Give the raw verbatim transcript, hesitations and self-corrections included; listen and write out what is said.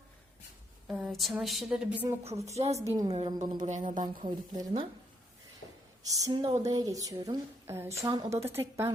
Ee, çamaşırları biz mi kurutacağız bilmiyorum bunu buraya neden koyduklarını. Şimdi odaya geçiyorum. Ee, şu an odada tek ben.